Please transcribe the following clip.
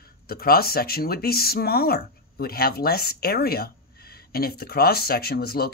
The cross-section would be smaller. It would have less area. And if the cross-section was located